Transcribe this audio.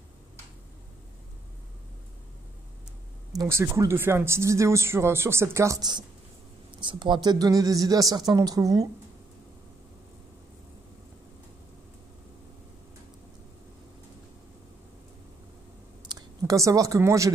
Donc c'est cool de faire une petite vidéo sur cette carte. Ça pourra peut-être donner des idées à certains d'entre vous. Donc à savoir que moi j'ai